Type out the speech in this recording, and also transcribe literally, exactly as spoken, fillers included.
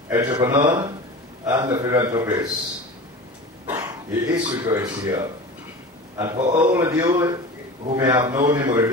Entrepreneur and a philanthropist. He is with us here. And for all of you who may have known him already,